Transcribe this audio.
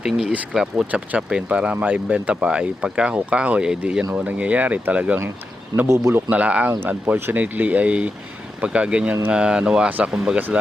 I-scrap o chap-chapin para maibenta pa ay pagkaho kahoy ay di yan ho nangyayari, talagang nabubulok na laang. Unfortunately ay pagka ganyang nawasa kumbaga sa